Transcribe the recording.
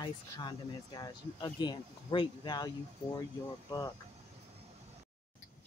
Condiments, guys. Again, great value for your buck.